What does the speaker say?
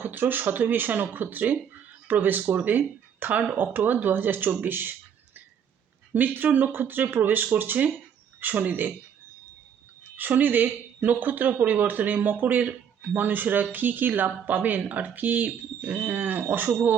নক্ষত্র শতভিষা নক্ষত্রে প্রবেশ করবে 3 অক্টোবর 2024। মিত্র নক্ষত্রে প্রবেশ করছে শনিদেব। শনিদেব নক্ষত্র পরিবর্তনে মকরের মানুষেরা কি কি লাভ পাবেন আর কি অশুভ।